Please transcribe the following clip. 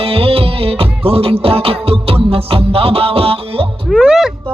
గోరింటా కట్టుకున్న సందామామ.